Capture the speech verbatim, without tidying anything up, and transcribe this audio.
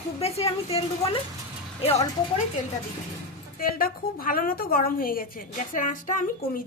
খুব বেশি আমি তেল দেবো না, এই অল্প করে তেলটা দিচ্ছি। তেলটা খুব ভালো মতো গরম হয়ে গেছে, গ্যাসের আঁচটা আমি কমিয়ে।